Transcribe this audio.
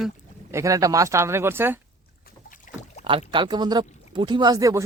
এখানে একটা মাছ টানাটানি করছে। আর কালকে বন্ধুরা পুঁটি মাছ দিয়ে বসে।